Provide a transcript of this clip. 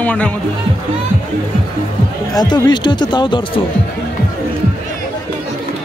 মাঠের মধ্যে এত বৃষ্টি হচ্ছে তাও দর্শক।